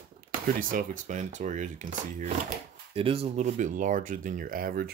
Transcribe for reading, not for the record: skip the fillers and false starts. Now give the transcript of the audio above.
It's pretty self-explanatory, as you can see here. It is a little bit larger than your average